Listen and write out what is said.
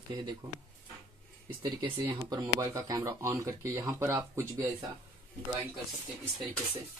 देखो इस तरीके से यहाँ पर मोबाइल का कैमरा ऑन करके यहाँ पर आप कुछ भी ऐसा ड्राइंग कर सकते हैं इस तरीके से।